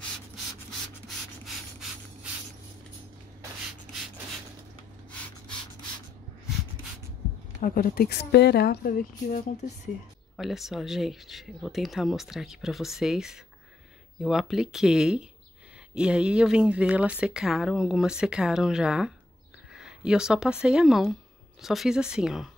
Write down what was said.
Agora tem que esperar pra ver o que que vai acontecer. Olha só, gente, eu vou tentar mostrar aqui pra vocês. Eu apliquei e aí eu vim ver, elas secaram, algumas secaram já. E eu só passei a mão, só fiz assim, ó.